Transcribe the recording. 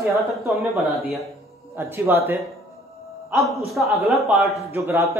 यहाँ तक तो हमने बना दिया, अच्छी बात है। अब उसका अगला पार्ट जो ग्राफ का।